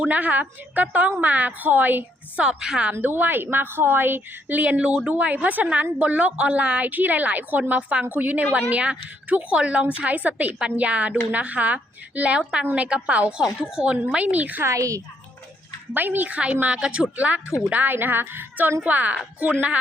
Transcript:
นะคะ ก็ต้องมาคอยสอบถามด้วย มาคอยเรียนรู้ด้วย เพราะฉะนั้นบนโลกออนไลน์ที่หลาย ๆ คนมาฟังครูยุ้ยในวันนี้ทุกคนลองใช้สติปัญญาดูนะคะ แล้วตังในกระเป๋าของทุกคนไม่มีใครมากระฉุดลากถูได้นะคะ จนกว่าคุณนะคะ